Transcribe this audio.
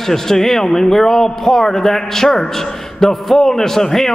To Him, and we're all part of that church. The fullness of Him.